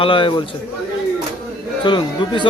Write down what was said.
ভালো হয় বলছে। চলুন দু পিস।